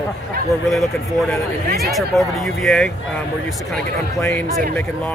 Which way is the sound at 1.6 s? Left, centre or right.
Right.